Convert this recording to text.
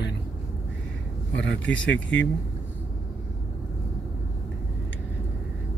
Bueno, por aquí seguimos.